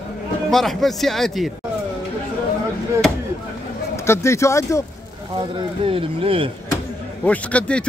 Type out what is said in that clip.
مرحبا سي عادل. تقديتو عنده؟ حاضر الليل مليح. واش تقديتو؟